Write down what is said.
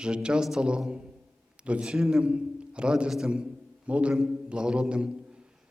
Життя стало доцільним, радісним, мудрим, благородним.